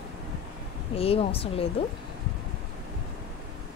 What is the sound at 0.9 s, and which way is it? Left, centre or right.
Speech, left.